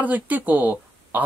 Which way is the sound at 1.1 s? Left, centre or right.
Right.